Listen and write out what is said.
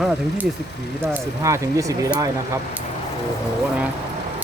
15ถึง20หวีได้ 15ถึง20หวีได้นะครับ โอ้โหนะ